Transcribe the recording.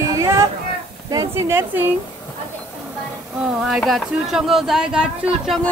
Dancing, dancing. Oh, I got two chungles, I got two chungles.